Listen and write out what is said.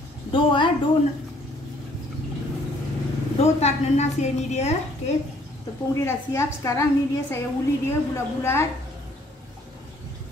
Dough tart nenas ya, ini dia. Okey, tepung dia dah siap. Sekarang ni dia saya uli dia bulat-bulat.